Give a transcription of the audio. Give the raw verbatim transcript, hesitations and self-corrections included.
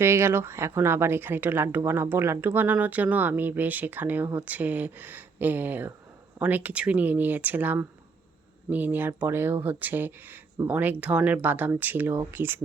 হয়ে গেল। এখন আবার এখানে একটু লাড্ডু বানাবো। লাড্ডু বানানোর জন্য আমি বেশ এখানেও হচ্ছে অনেক কিছুই নিয়ে নিয়েছিলাম। নিয়ে নেওয়ার পরেও হচ্ছে অনেক ধরনের বাদাম ছিল, কিশমিশ।